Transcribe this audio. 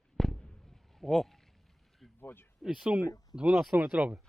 O! W wodzie. I sum 12-metrowy.